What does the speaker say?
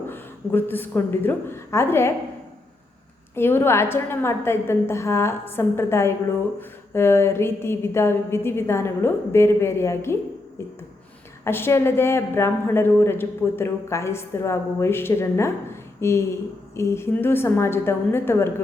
ಗುರುತಿಸ್ಕೊಂಡಿದ್ರು. ಆದರೆ ಇವರು ಆಚರಣೆ ಮಾಡ್ತಾ ಇದ್ದಂತಹ ಸಂಪ್ರದಾಯಗಳು, ರೀತಿ ವಿಧಿವಿಧಾನಗಳು ಬೇರೆ ಬೇರೆಯಾಗಿ ಇತ್ತು. ಅಷ್ಟೇ ಅಲ್ಲದೆ ಬ್ರಾಹ್ಮಣರು, ರಜಪೂತರು, ಕಾಯಸ್ಥರು ಹಾಗೂ ವೈಶ್ಯರನ್ನು ಈ ಹಿಂದೂ ಸಮಾಜದ ಉನ್ನತ ವರ್ಗ.